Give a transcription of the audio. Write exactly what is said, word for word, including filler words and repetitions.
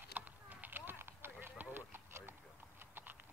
Watch what you're doing. Watch the horse. There you go.